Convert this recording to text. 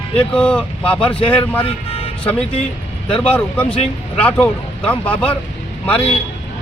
એક ભાભર શહેર મારી સમિતિ દરબાર હુકમસિંહ રાઠોડ, ગામ ભાભર, મારી.